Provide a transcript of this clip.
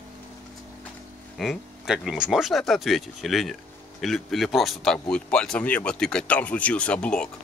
Как думаешь, можно это ответить или нет? Или просто так будет пальцем в небо тыкать, там случился блок.